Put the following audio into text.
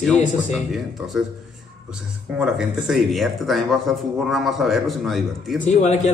Sí, eso sí. pues, También. Entonces, pues es como la gente se divierte, también vas al fútbol no nada más a verlo, sino a divertirse. Sí, igual aquí.